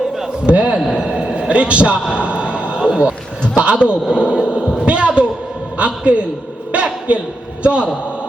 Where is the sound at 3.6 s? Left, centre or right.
Right.